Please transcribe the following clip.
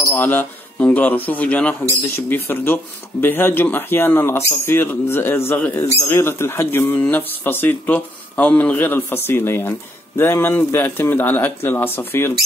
على منقاره. شوفوا جناحه قديش بيفرده. بيهاجم أحيانا العصافير صغيرة الحجم من نفس فصيلته أو من غير الفصيلة، يعني دايما بيعتمد على اكل العصافير.